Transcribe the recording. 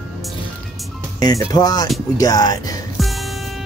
In the pot, we got